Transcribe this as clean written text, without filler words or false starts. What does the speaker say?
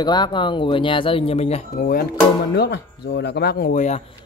Các bác ngồi ở nhà gia đình nhà mình này, ngồi ăn cơm ăn nước này, rồi là các bác ngồi.